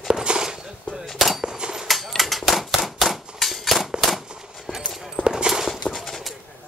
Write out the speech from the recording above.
That's what.